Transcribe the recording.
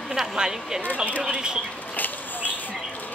ขนาดหมายยังเขียนไม่ทำชื่อไม่ได้เขียน